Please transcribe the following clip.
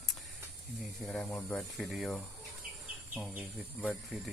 Ini sekarang mau buat video.